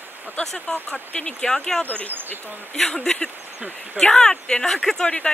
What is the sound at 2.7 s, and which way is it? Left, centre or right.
Speech, centre.